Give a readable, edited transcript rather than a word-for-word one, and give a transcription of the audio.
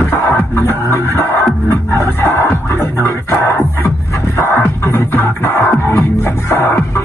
Love, I was at the point of no return. Deep in the darkness of passion's insanity.